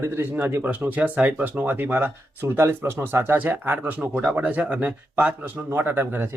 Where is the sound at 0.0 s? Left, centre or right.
Right.